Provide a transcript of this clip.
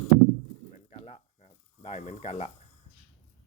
เหมือนกันละนะครับ ได้เหมือนกันละ